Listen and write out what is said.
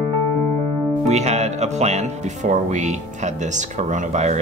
We had a plan before we had this coronavirus.